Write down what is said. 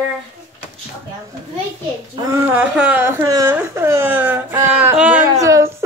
Okay, I'm break it. I'm so